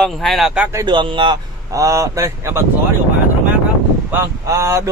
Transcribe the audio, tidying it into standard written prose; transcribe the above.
Hay là các cái đường đây em bật gió điều hòa cho nó mát đó. Vâng,